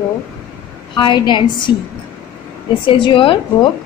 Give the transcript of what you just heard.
Hide and Seek. This is your book.